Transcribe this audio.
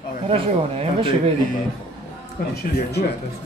Hai ragione, invece vedi. Quanti ce ne sono? Due a testa.